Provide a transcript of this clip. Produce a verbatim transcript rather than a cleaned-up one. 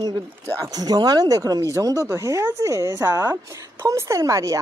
아, 구경하는데 그럼 이 정도도 해야지. 자, 톰스텔 마리아.